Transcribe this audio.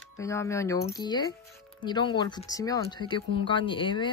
왜냐하면 여기에 이런 거를 붙이면 되게 공간이